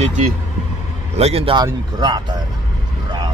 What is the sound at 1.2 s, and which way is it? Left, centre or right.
A man's voice, right.